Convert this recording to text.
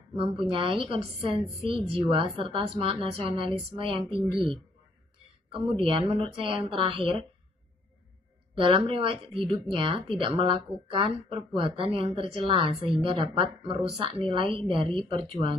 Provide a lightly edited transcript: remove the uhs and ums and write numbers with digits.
Mempunyai konsistensi jiwa serta semangat nasionalisme yang tinggi. Kemudian menurut saya yang terakhir, dalam riwayat hidupnya tidak melakukan perbuatan yang tercela sehingga dapat merusak nilai dari perjuangan.